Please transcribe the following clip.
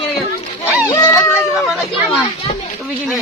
Lagi, lagi, Mama, lagi, Mama. Begini.